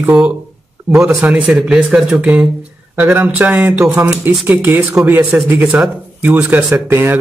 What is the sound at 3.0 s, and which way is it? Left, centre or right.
Speech, right.